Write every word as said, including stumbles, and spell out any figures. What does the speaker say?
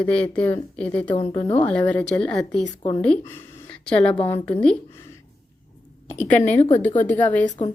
ఏదైతే ఏదైతే ఉంటుందో aloe vera gel అది తీసుకోండి, చాలా బాగుంటుంది. ఇక్కడ నేను కొద్ది కొద్దిగా వేసుకుంటూ.